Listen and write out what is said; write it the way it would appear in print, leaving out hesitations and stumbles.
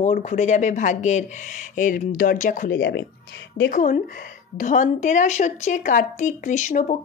মোড় ঘুরে যাবে, ভাগ্যের এর দরজা খুলে যাবে। দেখুন, ধনতেরাস হচ্ছে কার্তিক কৃষ্ণপক্ষ।